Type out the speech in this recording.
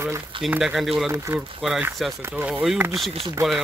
তিনটা কান্ট্রি বলে ট্যুর করার ইচ্ছা আছে, তো ওই উদ্দেশ্যে কিছু বলেন।